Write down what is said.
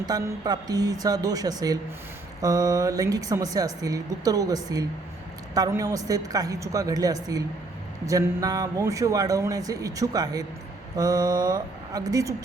संतानप्राप्तीचा दोष असेल, लैंगिक समस्या असतील, गुप्तरोग असतील, तारुण्यावस्थेत काही चुका घडल्या असतील, ज्यांना वंश वाढवण्याचे इच्छुक आहेत, अगदीच.